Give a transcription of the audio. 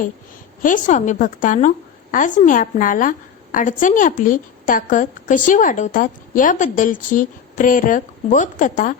हे स्वामी भक्तांनो, आज मी आपणाला अडचणी आपली ताकद कशी वाढवतात याबद्दलची प्रेरक बोधकथा.